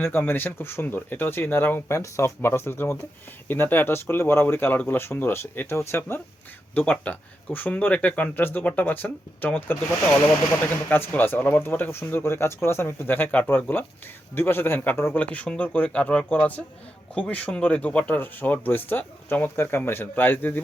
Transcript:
Combination খুব সুন্দর। এটা হচ্ছে ইনার এবং pant soft butter সিল্কের মধ্যে। ইনারটা অ্যাটাচ করলে বরাবরই কালারগুলো সুন্দর আসে। এটা হচ্ছে আপনার দোপাট্টা, খুব সুন্দর একটা কন্ট্রাস্ট দোপাট্টা পাচ্ছেন, চমৎকার দোপাট্টা। অল ওভার দোপাট্টা কিন্তু কাজ করা আছে, অল ওভার দোপাট্টা খুব সুন্দর করে কাজ করা আছে। আমি একটু দেখাই কাটওয়ার্কগুলো, দুই পাশে দেখেন কাটওয়ার্কগুলো কি সুন্দর করে কাটওয়ার্ক করা আছে। খুবই সুন্দর এই দোপাট্টার সহ ড্রেসটা, চমৎকার কম্বিনেশন। প্রাইস দিয়ে দিব।